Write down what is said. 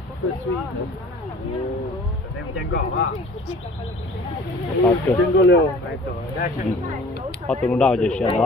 Ob tug lub nrab ces siav.